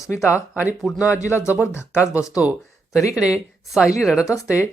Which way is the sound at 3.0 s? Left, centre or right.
Left.